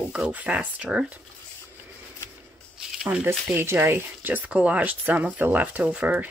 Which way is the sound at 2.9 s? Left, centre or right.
Centre.